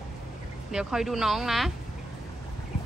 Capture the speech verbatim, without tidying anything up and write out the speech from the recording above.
เดี๋ยวคอยดูน้องนะ